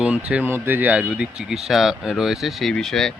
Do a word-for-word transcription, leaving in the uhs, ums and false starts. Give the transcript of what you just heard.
গ্রন্থের মধ্যে যে আয়ুর্বেদিক চিকিৎসা রয়েছে সেই বিষয়ে।